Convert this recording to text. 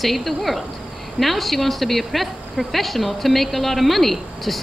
Save the world. Now she wants to be a professional to make a lot of money to